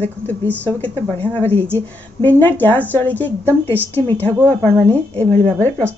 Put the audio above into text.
ଦେଖନ୍ତୁ, ପିସ୍ ସବୁ କେତେ ବଢ଼ିଆ ଭାବରେ ହେଇଛି। ବିନା ଗ୍ୟାସ୍ ଜଳେଇକି ଏକଦମ ଟେଷ୍ଟି ମିଠାକୁ ଆପଣମାନେ ଏଭଳି ଭାବରେ ପ୍ରସ୍ତୁତ।